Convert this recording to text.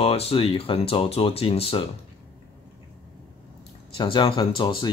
是以横轴做镜射，想象横轴是。